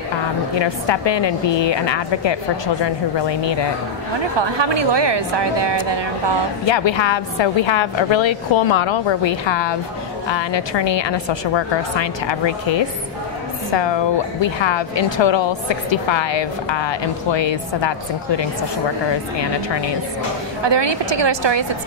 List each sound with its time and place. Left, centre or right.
0.6 s speech: left
4.4 s a woman's voice: right
6.6 s speech: left
20.6 s a woman's voice: right